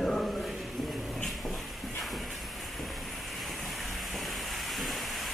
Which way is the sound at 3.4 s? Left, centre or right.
Centre.